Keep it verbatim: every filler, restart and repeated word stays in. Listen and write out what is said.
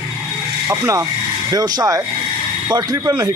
अपना व्यवसाय पटरी पर नहीं।